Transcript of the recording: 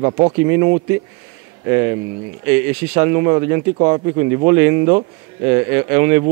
Pochi minuti e si sa il numero degli anticorpi, quindi volendo è